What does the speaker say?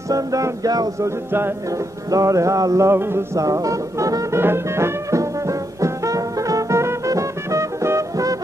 Sundown gal, so tight. Lordy, I love the South.